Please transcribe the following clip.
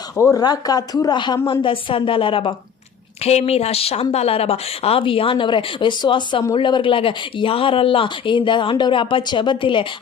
ஓ Raqqa Tura ஹமந்த சந்தலரபா ஹேமிரா சாந்தாலாரபா. ஆவியானவரை விசுவாசம் உள்ளவர்களாக யாரெல்லாம் இந்த ஆண்டவரே அப்பா செபத்திலே.